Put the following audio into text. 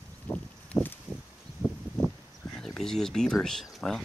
They're busy as beavers. Well,